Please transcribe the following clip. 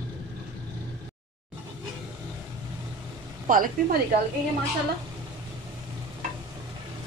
पालक भी हमारी गल गई है माशाल्लाह।